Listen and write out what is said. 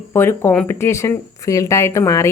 ഇപ്പോൾ ഒരു കോമ്പറ്റീഷൻ ഫീൽഡായിട്ട് മാറി.